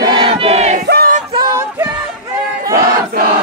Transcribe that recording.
Campus! Cops off campus! Cops off.